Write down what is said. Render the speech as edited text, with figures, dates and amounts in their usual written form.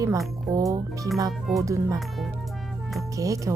맞고 비 맞고 눈 맞고 이렇게.